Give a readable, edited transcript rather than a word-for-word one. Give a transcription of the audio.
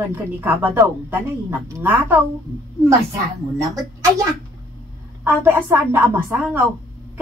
Ken ni Ka Badong, ta nay, nagngato. Masangona met aya? Apay a saanna a masango?